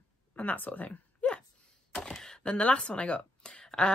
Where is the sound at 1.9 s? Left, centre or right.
Centre.